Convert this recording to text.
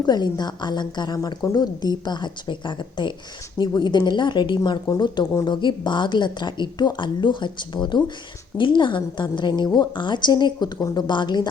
ಹೂಗಳಿಂದ ಅಲಂಕಾರ ಮಾಡಿಕೊಂಡು ದೀಪ ಹಚ್ಚಬೇಕಾಗತ್ತೆ. ನೀವು ಇದನ್ನೆಲ್ಲ ರೆಡಿ ಮಾಡಿಕೊಂಡು ತೊಗೊಂಡೋಗಿ ಬಾಗ್ಲ ಹತ್ರ ಇಟ್ಟು ಅಲ್ಲೂ ಹಚ್ಬೋದು. ಇಲ್ಲ ಅಂತಂದರೆ ನೀವು ಆಚೆನೇ ಕೂತ್ಕೊಂಡು ಬಾಗಿಲಿಂದ.